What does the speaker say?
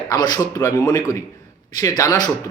আমার শত্রু আমি মনে করি, সে জানা শত্রু।